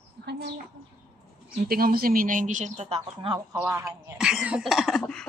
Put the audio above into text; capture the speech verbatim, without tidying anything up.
Tingnan mo si Mina, hindi siya natatakot na hawak-hawakan niya. Hindi siya natatakot.